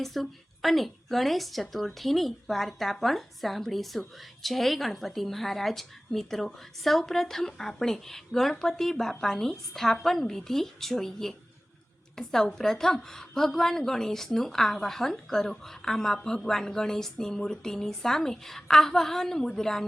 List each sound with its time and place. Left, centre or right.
0.0 s a woman's voice: centre